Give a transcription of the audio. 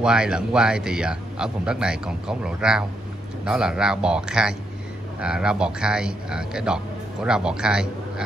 Quai lẫn quai thì ở vùng đất này còn có một loại rau, đó là rau bò khai. Rau bò khai, cái đọt của rau bò khai.